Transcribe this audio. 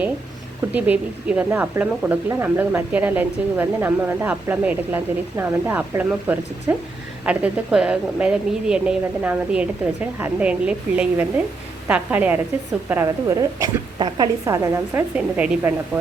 குட்டி பேபிக்கு வந்து அப்பளமும் கொடுக்கல. நம்மளுக்கு மத்தியான லஞ்சுக்கு வந்து நம்ம வந்து அப்பளமே எடுக்கலாம்னு சொல்லிட்டு நான் வந்து அப்பளமும் பொரிச்சிட்டு, அடுத்தது மீதி எண்ணெயை வந்து நான் வந்து எடுத்து வச்சு அந்த எண்ணெயிலே பிள்ளைக்கு வந்து தக்காளி அரைச்சி சூப்பராக வந்து ஒரு தக்காளி சாதம் தான் ஃப்ரெண்ட்ஸ் என்ன ரெடி பண்ண போகிறேன்.